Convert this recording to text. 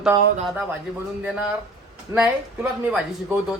दादा भाजी बनवून देणार नाही, तुलाच मी भाजी शिकवतो.